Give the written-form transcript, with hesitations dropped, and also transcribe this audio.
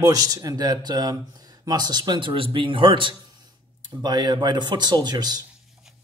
Ambushed and that Master Splinter is being hurt by the foot soldiers.